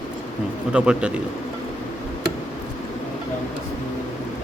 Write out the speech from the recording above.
ওটা উপরটা দিয়ে দাও।